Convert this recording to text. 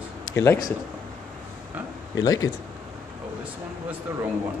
He likes it. Huh? He like it. Oh, this one was the wrong one.